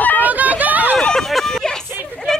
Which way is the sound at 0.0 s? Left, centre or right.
Left.